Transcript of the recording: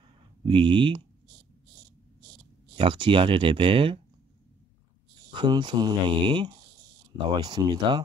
위, 약지 아래 레벨, 큰 손 문양이 나와 있습니다.